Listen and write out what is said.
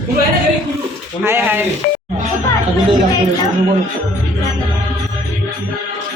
हाय हाय.